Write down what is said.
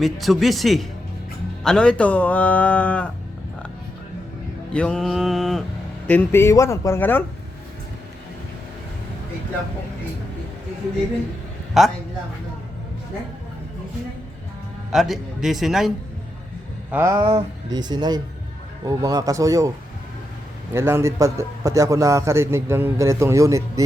Mitsubishi. Ano ito? Yung 10PE1, parang ganon? 8 lang po. 8. 11. Ha? 9 lang. 9? Ah, DC9. Ah, DC9. Oh, mga kasuyo. Oh. Ngayon lang din pati ako nakakarinig ng ganitong unit.